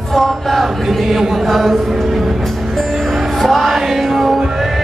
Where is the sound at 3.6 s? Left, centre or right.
Centre.